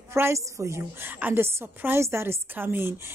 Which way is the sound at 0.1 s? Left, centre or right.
Right.